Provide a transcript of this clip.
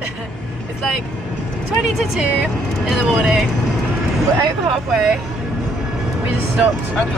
It's like 20 to 2 in the morning. We're over halfway. We just stopped.